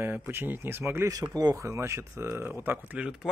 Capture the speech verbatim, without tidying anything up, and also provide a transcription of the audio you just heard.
Починить не смогли, все плохо. Значит, вот так вот лежит плата.